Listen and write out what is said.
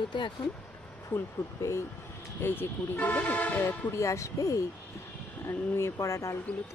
এখন ফুল ফুটবে, এই যে কুড়িগুলো, কুড়ি আসবে এই নুয়ে পড়া ডালগুলোতে।